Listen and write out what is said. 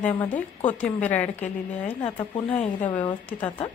त्यामध्ये कोथिंबीर ॲड केलेली आहे आणि आता पुन्हा एकदा व्यवस्थित आता.